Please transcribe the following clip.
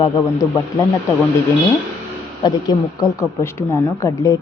ಇವಾಗ ಒಂದು ಬಟ್ಲನ್ನು ತಗೊಂಡಿದ್ದೀನಿ. ಅದಕ್ಕೆ 3/4 ಕಪ್ಪಷ್ಟು ನಾನು ಕಡಲೆ.